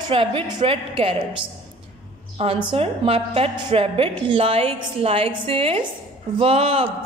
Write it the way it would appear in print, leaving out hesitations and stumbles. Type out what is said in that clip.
Rabbit red carrots. Answer, my pet rabbit likes. Likes is verb.